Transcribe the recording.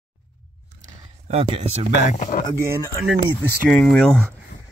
Okay, so back again underneath the steering wheel.